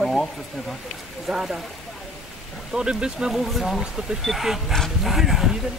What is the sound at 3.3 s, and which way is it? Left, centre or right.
Speech, centre.